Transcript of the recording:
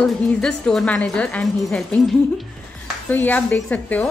He is the store manager and he is helping me. तो ये आप देख सकते हो।